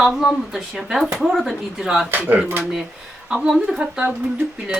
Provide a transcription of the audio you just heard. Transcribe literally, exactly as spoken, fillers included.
Ablamla da şey, ben sonradan idrak ettim hani. Ablam dedi, hatta güldük bile.